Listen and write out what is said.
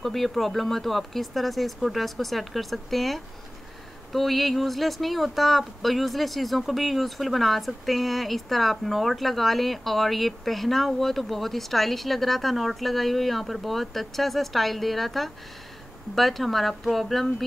को भी ये प्रॉब्लम है तो आप किस तरह से इसको ड्रेस को सेट कर सकते हैं। तो ये यूज़लेस नहीं होता, आप यूज़लेस चीज़ों को भी यूज़फुल बना सकते हैं। इस तरह आप नॉट लगा लें और ये पहना हुआ तो बहुत ही स्टाइलिश लग रहा था, नॉट लगाई हुई यहाँ पर बहुत अच्छा सा स्टाइल दे रहा था। बट हमारा प्रॉब्लम भी।